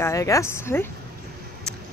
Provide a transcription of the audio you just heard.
Guy, I guess. Hey?